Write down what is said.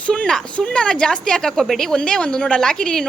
ಸುಣ್ಣನ ಜಾಸ್ತಿ ಹಾಕೋಬೇಡಿ, ಒಂದೇ ಒಂದು ನೋಡಲ್ಲ ಹಾಕಿದ್ದೀನಿ.